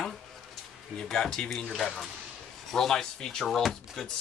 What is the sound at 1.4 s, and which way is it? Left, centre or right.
Speech, left.